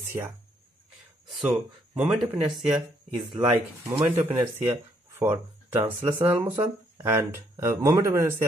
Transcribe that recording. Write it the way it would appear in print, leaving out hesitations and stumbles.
So moment of inertia is like moment of inertia for translational motion, and moment of inertia.